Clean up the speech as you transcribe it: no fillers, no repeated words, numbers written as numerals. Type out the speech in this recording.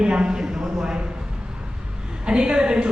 ยายามเขียนโน้ตไว้ อันนี้ก็เลยเป็นจุด